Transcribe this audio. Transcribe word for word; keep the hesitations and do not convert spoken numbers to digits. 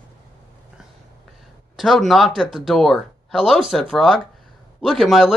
Toad knocked at the door. "Hello," said Frog. "Look at my